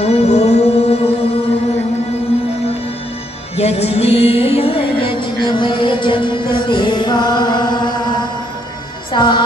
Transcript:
यज्ञेन यज्ञमयजन्त देवा.